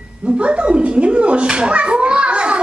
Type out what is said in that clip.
Ну, подумайте немножко.